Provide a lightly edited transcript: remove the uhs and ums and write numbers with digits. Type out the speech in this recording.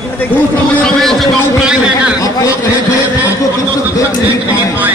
दूसरा मैच आप देख रहे थे और जो दर्शक देख नहीं पाए।